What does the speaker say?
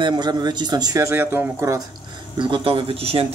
Możemy wycisnąć świeże, ja tu mam akurat już gotowy, wyciśnięty.